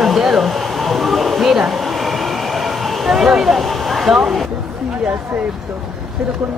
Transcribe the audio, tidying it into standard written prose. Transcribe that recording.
Los dedos. Mira. Mira, mira. ¿No? Sí, acepto, pero con.